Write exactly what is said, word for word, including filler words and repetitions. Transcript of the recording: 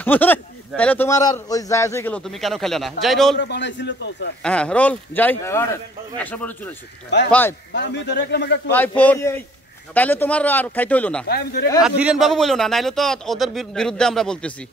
তাহলে তোমার আর ওই জায়েজ হয়ে গেল, তুমি কেন খেলে না? যাই রোল, হ্যাঁ রোল যাই। Five five four, তাহলে তোমার আর খাইতে হইলো না। আর ধীরেন বাবু বললো না, নাইলে তো ওদের বিরুদ্ধে আমরা বলতেছি।